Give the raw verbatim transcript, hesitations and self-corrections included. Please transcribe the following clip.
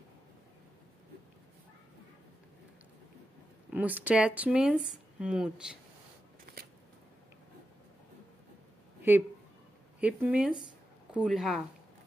Mustache means Mooch. Hip, hip means कूल्हा।